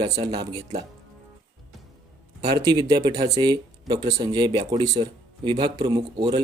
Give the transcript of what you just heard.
लाभ घेतला. भारती विद्यापीठाचे डॉक्टर संजय ब्याकोडी सर, विभाग प्रमुख, ओरल.